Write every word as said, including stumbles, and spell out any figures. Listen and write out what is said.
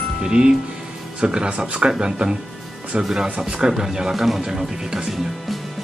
Jadi segera subscribe dan teng segera subscribe dan nyalakan lonceng notifikasinya.